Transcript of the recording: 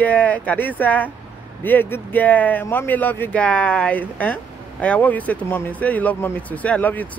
Girl, Karissa, be a good girl. Mommy love you guys. Eh? What will you say to mommy? Say you love mommy too. Say I love you too.